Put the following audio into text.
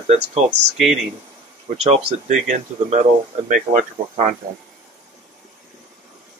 That's called skating, which helps it dig into the metal and make electrical contact.